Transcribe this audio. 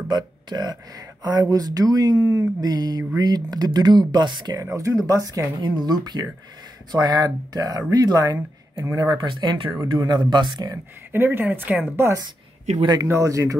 But I was doing the do bus scan. I was doing the bus scan in the loop here. So I had readline, and whenever I pressed enter, it would do another bus scan. And every time it scanned the bus, it would acknowledge the